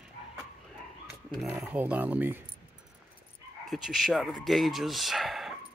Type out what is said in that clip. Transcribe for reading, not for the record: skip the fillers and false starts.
Hold on, let me get you a shot of the gauges.